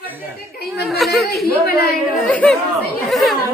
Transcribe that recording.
कहीं मत बनाएगा, ही बनाएगा।